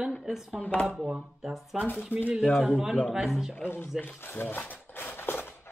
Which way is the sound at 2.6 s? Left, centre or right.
Centre.